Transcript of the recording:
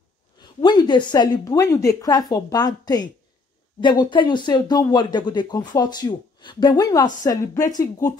When you dey celebrate, when you dey cry for bad thing, they will tell you, say, don't worry, they go dey comfort you. But when you are celebrating good